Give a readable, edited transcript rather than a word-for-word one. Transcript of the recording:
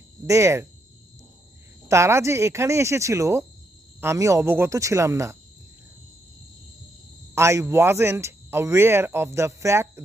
there. তারা যে এখানে এসেছিল আমি অবগত ছিলাম না। I wasn't aware of the fact.